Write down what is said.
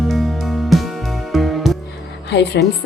Hi friends,